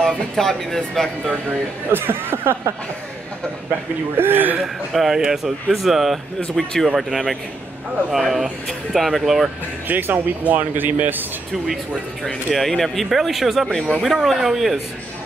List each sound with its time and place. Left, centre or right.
0.0 s speech: centre
1.9 s speech: right
4.2 s speech: right
4.6 s speech: centre
9.8 s speech: right
12.5 s speech: centre